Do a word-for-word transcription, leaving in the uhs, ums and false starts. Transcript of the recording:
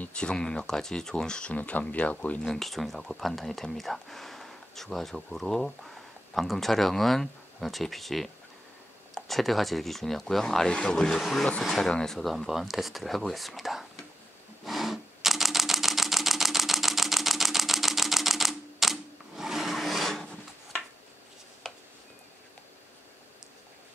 지속 능력까지 좋은 수준을 겸비하고 있는 기종이라고 판단이 됩니다. 추가적으로 방금 촬영은 제이피지 최대 화질 기준이었고요. 알에이더블유 플러스 촬영에서도 한번 테스트를 해보겠습니다.